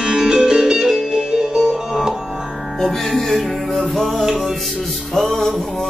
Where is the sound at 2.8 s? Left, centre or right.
Centre.